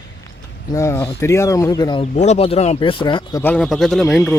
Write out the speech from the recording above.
நான் தெரியாத இப்போ நான் போர்டை பார்த்து தான் நான் பேசுகிறேன். அதை பார்க்குற பக்கத்தில் மெயின் ரோடு.